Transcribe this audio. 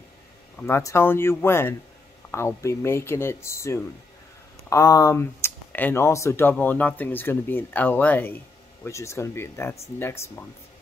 I'm not telling you when. I'll be making it soon. And also Double or Nothing is going to be in LA, which is going to be, that's next month.